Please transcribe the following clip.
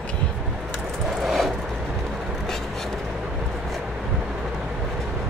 Okay.